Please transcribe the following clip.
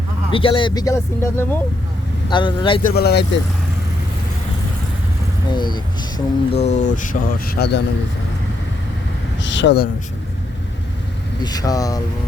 বিকালে বিকালে সিন্ডার নেবো, আর রাইতের বেলা রাইতের। এই যে কি সুন্দর শহর সাজানো গোছানো, সাধারণ সুন্দর, বিশাল বড়।